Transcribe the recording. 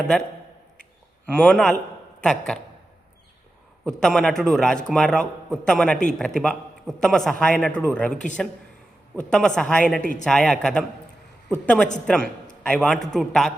Other Monal Thakkar. ఉత్తమ నటుడు రాజ్ కుమార్ రావు, ఉత్తమ నటి ప్రతిభ, ఉత్తమ సహాయ నటుడు రవికిషన్, ఉత్తమ సహాయ నటి ఛాయా కదం, ఉత్తమ చిత్రం I want to talk.